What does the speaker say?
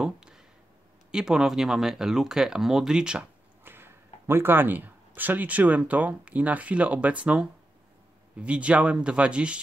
I ponownie mamy Lukę Modricza. Moi kochani, przeliczyłem to i na chwilę obecną widziałem 20.